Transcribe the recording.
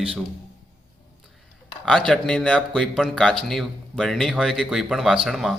દઈશું. આ ચટણીને આપ કોઈ પણ કાચની બરણી હોય કે કોઈ પણ વાસણમાં.